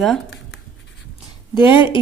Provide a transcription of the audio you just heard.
There.